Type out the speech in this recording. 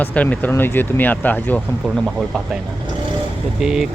नमस्कार मित्रांनो, जे तुम्ही आता हा जो संपूर्ण माहोल पाहताय ना, तर ते एक.